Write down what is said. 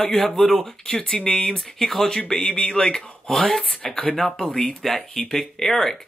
You have little cutesy names. He called you baby. Like, what? I could not believe that he picked Eric.